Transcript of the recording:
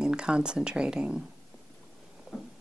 And concentrating.